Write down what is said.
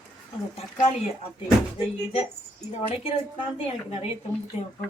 அந்த தக்காளியை அப்படி இதை உடைக்கிறதுக்கு தான் எனக்கு நிறைய தெம்பு தேவைப்படும்.